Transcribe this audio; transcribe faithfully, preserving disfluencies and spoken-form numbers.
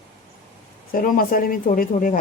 सर्व मसाले मी थोडे थोडे घाल.